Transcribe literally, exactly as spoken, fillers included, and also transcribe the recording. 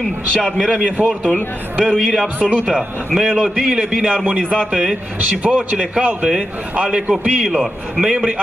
Și admirăm efortul, dăruirea absolută, melodiile bine armonizate și vocile calde ale copiilor, membri.